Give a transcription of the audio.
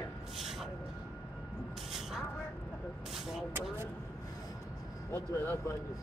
That's right, that's right.